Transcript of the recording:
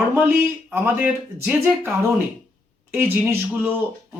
normally আমাদের যে যে কারণে এই জিনিসগুলো